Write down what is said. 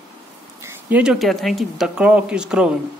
ये जो कहते हैं कि the cock is crowing.